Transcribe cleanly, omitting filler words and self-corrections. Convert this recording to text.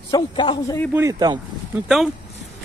São carros aí bonitão. Então,